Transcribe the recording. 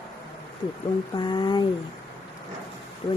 ติดลงไป ตัว